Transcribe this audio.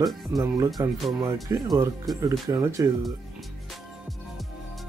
നമ്മൾ കൺഫേം ആക്കി വർക്ക് എടുക്കുകയാണ് ചെയ്തത്.